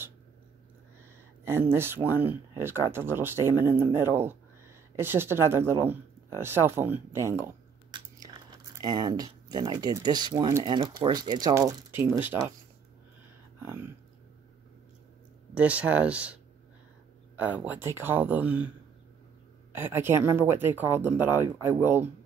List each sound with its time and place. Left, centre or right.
1.4 s speech: centre
15.5 s speech: centre
17.4 s speech: centre
19.7 s speech: centre